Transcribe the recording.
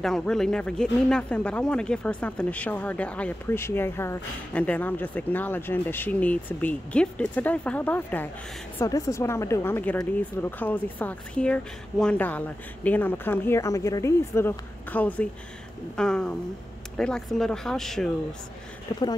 Don't really never get me nothing, but I want to give her something to show her that I appreciate her and that I'm just acknowledging that she needs to be gifted today for her birthday. So this is what I'm gonna do. I'm gonna get her these little cozy socks here, $1. Then I'm gonna come here, I'm gonna get her these little cozy, they like some little house shoes to put on.